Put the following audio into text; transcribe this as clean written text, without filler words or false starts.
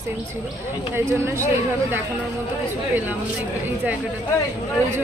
Same ছিল, তাই জন্য সেইভাবে দেখানোর মতো কিছু পেলাম না এই জায়গাটাতে। ওই জন্য।